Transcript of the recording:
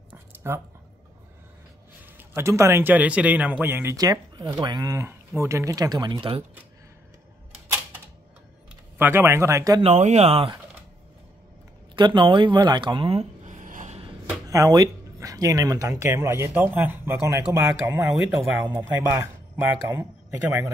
Đó. Và chúng ta đang chơi đĩa CD này, một cái dạng đĩa chép các bạn mua trên các trang thương mại điện tử. Và các bạn có thể kết nối với lại cổng AUX. Dây này mình tặng kèm loại dây tốt ha. Và con này có 3 cổng AUX đầu vào, 1 2 3, 3 cổng thì các bạn có thể.